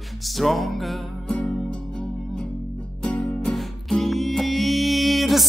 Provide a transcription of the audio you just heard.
Stronger. Keep the